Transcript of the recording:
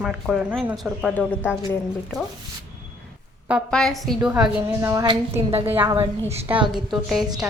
ಮಾಡ್ಕೊಳ್ಳೋಣ, ಇನ್ನೊಂದು ಸ್ವಲ್ಪ ದೊಡ್ಡದಾಗಲಿ ಅಂದ್ಬಿಟ್ಟು. ಪಪ್ಪಾಯ ಸೀಡು ಹಾಗೆಯೇ ನಾವು ಹಣ್ಣು ತಿಂದಾಗ ಯಾವ ಹಣ್ಣು ಇಷ್ಟ ಆಗಿತ್ತು, ಟೇಸ್ಟ್.